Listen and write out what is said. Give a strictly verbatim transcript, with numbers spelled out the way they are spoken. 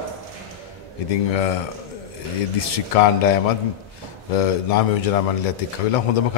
ඉතින් ඒ දිස්ත්‍රික් කණ්ඩායමත් නාම යෝජනා මණ්ඩලයත් එක්ක වෙලා හොඳම.